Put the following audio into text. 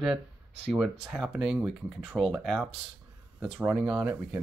It, see what's happening. We can control the apps that's running on it. We can